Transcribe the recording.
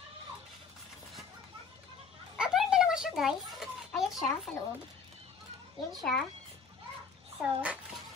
Ah, parang dalawa siya, guys. Ayan siya sa loob. Ayan siya. So,